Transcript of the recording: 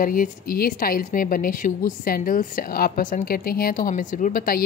अगर ये स्टाइल्स में बने शूज़, सैंडल्स आप पसंद करते हैं तो हमें ज़रूर बताइए।